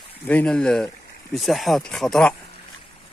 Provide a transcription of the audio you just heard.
بين المساحات الخضراء.